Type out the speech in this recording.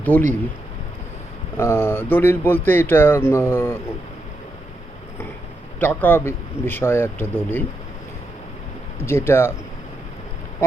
দলিল। দলিল বলতে এটা টাকা বিষয়ে একটা দলিল, যেটা।